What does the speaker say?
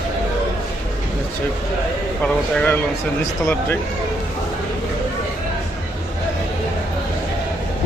হচ্ছে পারাবত 11 লঞ্চের নিচতলার ডেক।